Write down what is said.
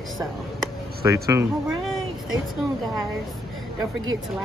So stay tuned. All right, stay tuned, guys. Don't forget to like.